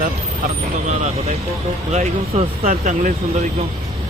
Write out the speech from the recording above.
आपण तुम्हाला दाखवत आहे. बघा, एकदम स्वस्त आणि चांगले, सुंदर एकदम.